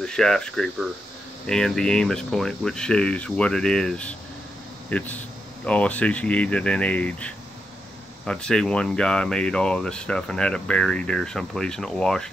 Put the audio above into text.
The shaft scraper and the Amos point, which shows what it is. It's all associated in age. I'd say one guy made all of this stuff and had it buried there someplace and it washed.